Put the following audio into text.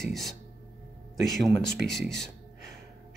The human species.